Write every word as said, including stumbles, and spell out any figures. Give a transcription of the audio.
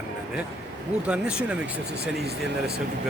Anneni. Buradan ne söylemek istersin seni izleyenlere, sevdiklerine?